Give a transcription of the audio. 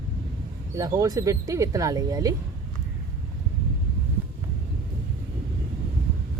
ఇలా హోల్స్ పెట్టి విత్తనాలు వేయాలి.